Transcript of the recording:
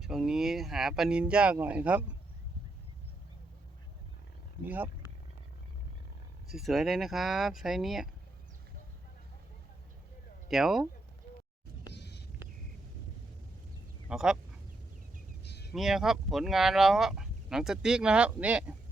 ช่วงนี้หาปลานิลยากหน่อยครับ นี่ครับ สวยๆเลยนะครับไซส์นี้ เดี๋ยว เอาครับ นี่นะครับผลงานเราครับหนังสติ๊กนะครับนี่